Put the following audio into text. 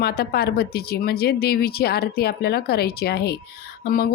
माता पार्वतीची म्हणजे देवीची आरती आपल्याला करायची आहे. मग.